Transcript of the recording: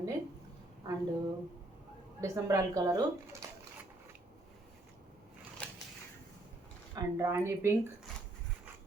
And డిసెంబరాల్ colour and Rani pink.